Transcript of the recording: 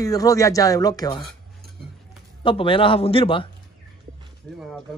Rodear ya de bloque, va. No, pues mañana vas a fundir, va. Sí, mañana.